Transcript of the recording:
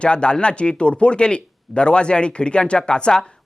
दालनाची तोडफोड केली. दरवाजे आणि खिडक्यांच्या काचा.